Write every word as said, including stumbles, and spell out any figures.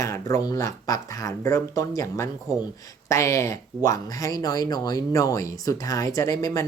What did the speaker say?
าสลงหลักปักฐานเริ่มต้นอย่างมั่นคง แต่หวังให้น้อยๆหน่อย สุดท้ายจะได้ไม่มา